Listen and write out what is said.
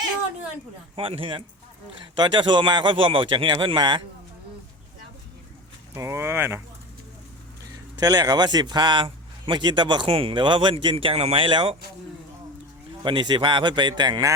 ฮอดเฮือนพุ่นน่ะ ฮอดเฮือน ตอนเจ้าโทรมาค่อยพวมออกจากเฮือนเพิ่นมา โอ้ยเนาะ เทื่อแรกก็ว่าสิพามากินตำบักหุ่ง แต่ว่าเพิ่นกินแกงหน่อไม้แล้ว วันนี้สิพาเพิ่นไปแต่งหน้า